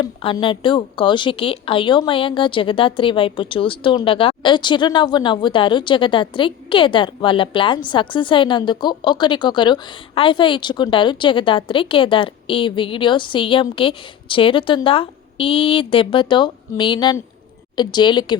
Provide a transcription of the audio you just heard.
అన్నట్టు కౌశికి అయోమయంగా జగదాత్రి వైపు చూస్తూ ఉండగా చిరునవ్వు నవ్వుతారు జగదాత్రి, కేదార్. వాళ్ళ ప్లాన్ సక్సెస్ అయినందుకు ఒకరికొకరు ఐఫై ఇచ్చుకుంటారు జగదాత్రి, కేదార్. ఈ వీడియో సీఎంకి చేరుతుందా? ఈ దెబ్బతో మీనన్ జైలుకి.